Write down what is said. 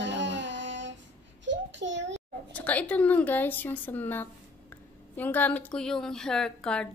Dalawa. Thank you. Tsaka ito naman guys, yung sa MAC. Yung gamit ko yung hair card.